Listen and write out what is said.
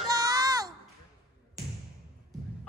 Go!